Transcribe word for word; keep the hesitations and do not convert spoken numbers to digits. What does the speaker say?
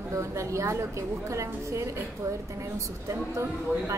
En realidad lo que busca la mujer es poder tener un sustento para